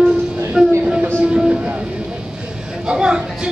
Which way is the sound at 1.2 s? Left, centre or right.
Right.